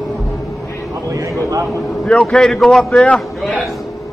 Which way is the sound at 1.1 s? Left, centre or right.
Right.